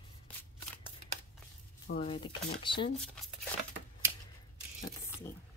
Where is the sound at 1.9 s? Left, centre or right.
Centre.